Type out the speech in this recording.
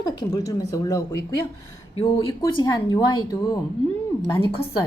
빨갛게 물들면서 올라오고 있고요. 요 잎꽂이한 요 아이도 많이 컸어요.